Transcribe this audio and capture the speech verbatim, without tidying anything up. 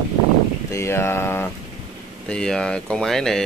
Thì thì con máy này.